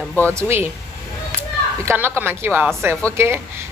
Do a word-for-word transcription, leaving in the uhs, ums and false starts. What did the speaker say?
But we we cannot come and kill ourselves, okay?